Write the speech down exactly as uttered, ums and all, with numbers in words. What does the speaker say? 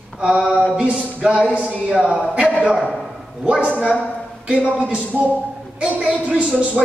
Uh, this guy, si uh, Edgar Whisenant, came up with this book, eighty-eight Reasons Why.